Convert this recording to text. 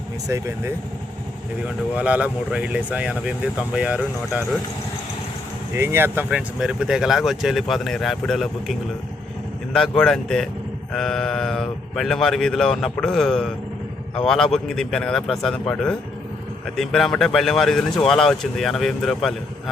Miss అయిపోయింది. ఇదిగోండి ఓలాలో 3 రైడ్లు వేసాం, 88, 96, 106. ఏం చేస్తాం ఫ్రెండ్స్, మెరుపు తీగలాగా వచ్చి వెళ్ళిపోతున్నాయి ర్యాపిడోలో బుకింగ్లు. ఇందాక కూడా అంతే, బళ్ళెంవారి వీధిలో ఉన్నప్పుడు ఆ ఓలా బుకింగ్ దింపాను కదా ప్రసాదంపాడు, అది దింపినామంటే బళ్ళెంవారి వీధి నుంచి ఓలా వచ్చింది 88 రూపాయలు.